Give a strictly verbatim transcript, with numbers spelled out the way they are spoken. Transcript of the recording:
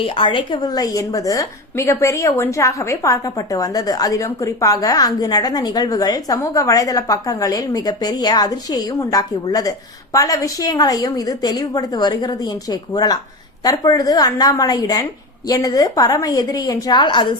அழைக்கவில்லை என்பது மிகப்பெரிய ஒன்றாகவே பார்க்கப்பட்டு வந்தது. அதிலும் குறிப்பாக அங்கு நடந்த நிகழ்வுகள் சமூக வலைதள பக்கங்களில் மிகப்பெரிய அதிர்ச்சியையும் உண்டாக்கியுள்ளது. பல விஷயங்களையும் இது தெளிவுபடுத்தி வருகிறது என்றே கூறலாம். தற்பொழுது அண்ணாமலையுடன் எனது பரம எதிரி என்றால் அது.